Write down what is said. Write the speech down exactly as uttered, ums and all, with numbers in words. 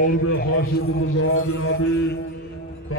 रुपये हाशिम गुजार जनाबी।